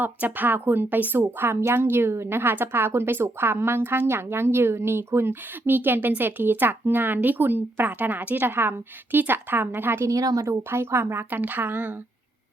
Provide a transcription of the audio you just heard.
จะพาคุณไปสู่ความยั่งยืนนะคะ จะพาคุณไปสู่ความมั่งคั่งอย่างยั่งยืนนี่คุณมีเกณฑ์เป็นเศรษฐีจากงานที่คุณปรารถนาที่จะทำนะคะ ทีนี้เรามาดูไพ่ความรักกันค่ะ